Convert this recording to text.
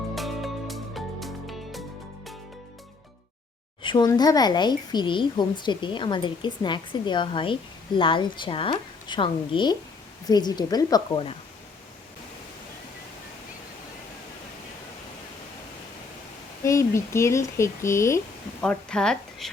সন্ধ্যাবেলায় ফিরেই হোমস্টেতে আমাদেরকে স্ন্যাক্সে দেওয়া হয় লাল চা, সঙ্গে ভেজিটেবল পকোড়া। এই বিকেল থেকে অর্থাৎ।